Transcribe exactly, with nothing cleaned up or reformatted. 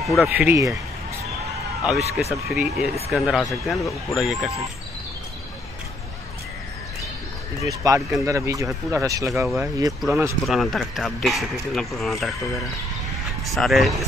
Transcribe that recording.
पूरा फ्री है, आप इसके साथ फ्री इसके अंदर आ सकते हैं, तो पूरा ये कर सकते हैं। जो इस पार्क के अंदर अभी जो है पूरा रश लगा हुआ है। ये पुराना से पुराना दरख्त है, आप देख सकते हैं कितना पुराना दरख्त वगैरह सारे।